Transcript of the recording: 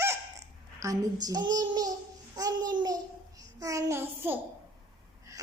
Anneciğim. Annemi. Annesi.